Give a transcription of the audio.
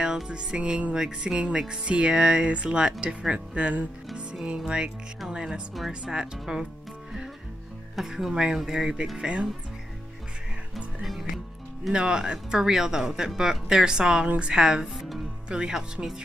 Of singing like Sia is a lot different than singing like Alanis Morissette, both of whom I am very big fans. Anyway, no, for real though, their songs have really helped me.